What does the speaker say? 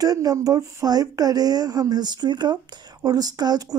Number 5 कर रहे हैं हम हिस्ट्री का और उसका आज।